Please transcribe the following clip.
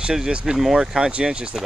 Should have just been more conscientious about.